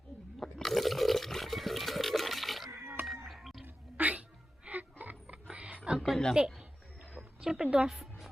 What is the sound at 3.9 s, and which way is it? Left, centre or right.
Music, right.